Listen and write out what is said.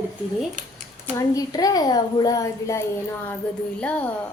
ಇಡ್ತೀನಿ. ಹಂಗಿಟ್ರೆ ಹುಳ ಗಿಳ ಏನೂ ಆಗೋದು ಇಲ್ಲ.